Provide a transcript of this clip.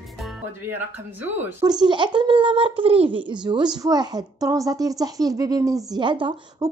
Produit رقم 2. كرسي الأكل من la marque بريفي، 2 في 1، transat يرتاح فيه ال bébé من زيادة.